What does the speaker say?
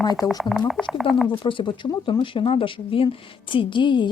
Майте ушко на макушке в даному вопросі, бо чому? Тому що треба, щоб він ці дії.